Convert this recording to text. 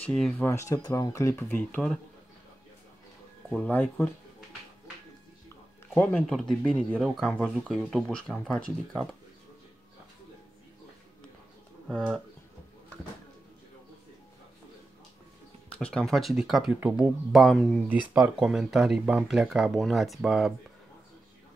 Și vă aștept la un clip viitor cu like-uri, comenturi de bine, de rău, că am văzut că YouTube-ul își cam face de cap. Își cam face de cap YouTube-ul, ba îmi dispar comentarii, ba îmi pleacă abonați, ba.